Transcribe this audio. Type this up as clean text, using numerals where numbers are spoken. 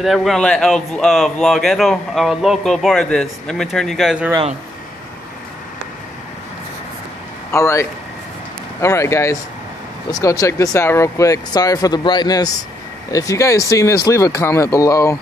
Today we're gonna let El Vloguero, loco, board this. Let me turn you guys around. All right, guys. Let's go check this out real quick. Sorry for the brightness. If you guys seen this, leave a comment below.